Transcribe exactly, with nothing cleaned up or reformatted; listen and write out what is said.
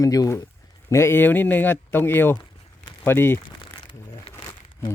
มันอยู่เหนือเอวนิดนึงอะตรงเอว พอดี